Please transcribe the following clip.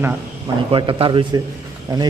না, মানে কয়েকটা তার রয়েছে। মানে।